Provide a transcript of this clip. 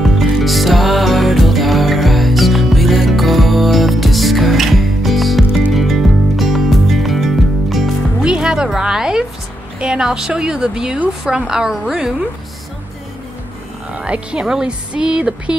Startled our eyes, we let go of disguise. We have arrived, and I'll show you the view from our room. I can't really see the